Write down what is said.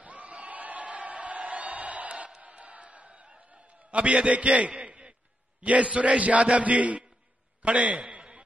अब ये देखिए, ये सुरेश यादव जी खड़े हैं।